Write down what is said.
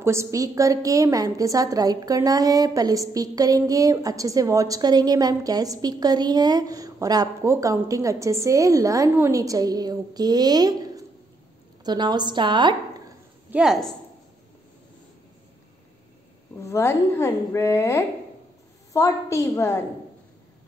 आपको स्पीक करके मैम के साथ राइट करना है। पहले स्पीक करेंगे, अच्छे से वॉच करेंगे मैम क्या स्पीक कर रही हैं, और आपको काउंटिंग अच्छे से लर्न होनी चाहिए। ओके, तो now start. Yes, 141.